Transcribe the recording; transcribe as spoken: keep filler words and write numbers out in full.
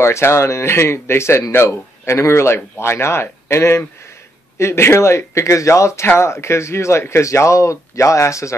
Our town, and they, they said no. And then we were like, why not? And then it, they were like, because y'all town, because he was like, because y'all y'all asses are.